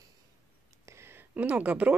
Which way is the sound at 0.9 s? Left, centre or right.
Right.